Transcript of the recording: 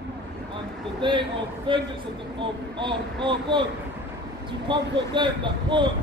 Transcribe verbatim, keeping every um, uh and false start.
And the day of vengeance of, the, of our, our God, to comfort them that mourn.